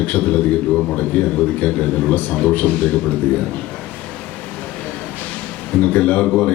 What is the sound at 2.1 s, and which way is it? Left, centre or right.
A man's voice, left.